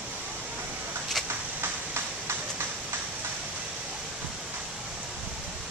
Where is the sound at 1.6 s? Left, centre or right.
Right.